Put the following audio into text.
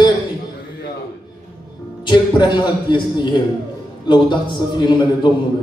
Puternic. Cel prea înalt este El. Lăudat să fie numele Domnului.